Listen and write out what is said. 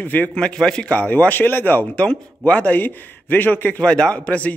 Ver como é que vai ficar. Eu achei legal, então guarda aí, veja o que que vai dar. Eu precisei.